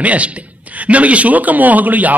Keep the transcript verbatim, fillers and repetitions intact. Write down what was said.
ಅಷ್ಟೆ. ನಮಗೆ ಶೋಕ ಮೋಹಗಳು ಯಾವ.